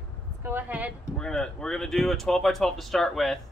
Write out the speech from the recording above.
Let's go ahead. We're gonna do a 12 by 12 to start with.